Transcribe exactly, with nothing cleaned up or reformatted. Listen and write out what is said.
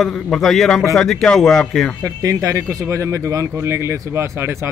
बताइए राम प्रसाद जी, क्या हुआ है आपके यहाँ? सर, तीन तारीख को सुबह जब मैं दुकान खोलने के लिए सुबह साढ़े सात।